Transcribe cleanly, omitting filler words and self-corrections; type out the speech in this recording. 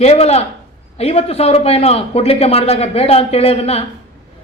ಕೇವಲ 50,000 ರೂಪಾಯಿನ ಕೊಡಲಿಕ್ಕೆ ಮಾಡಿದಾಗ ಬೇಡ ಅಂತೇಳಿ ಅದನ್ನು.